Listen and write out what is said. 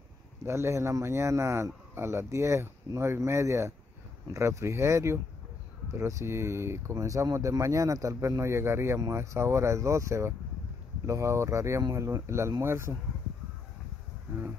Darles en la mañana a las 10, 9:30 un refrigerio, pero si comenzamos de mañana tal vez no llegaríamos a esa hora de 12, ¿va? Los ahorraríamos el almuerzo.